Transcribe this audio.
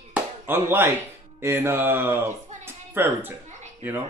Unlike in Fairy Tail, you know?